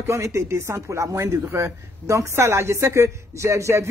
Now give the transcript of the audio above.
Qui ont été descendre pour la moindre erreur. Donc ça là, je sais que j'ai vu.